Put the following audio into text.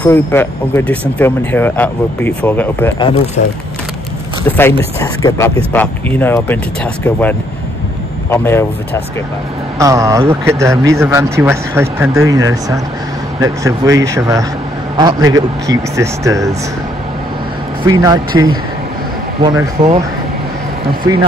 Through, but I'm going to do some filming here at Rugby for a little bit, and also the famous Tesco bag is back. You know I've been to Tesco when I'm here with a Tesco bag. Ah, oh, look at them. These are Avanti West Coast Pendolinos sat next to Voyageur. Aren't they little cute sisters? 390, 104 and 390.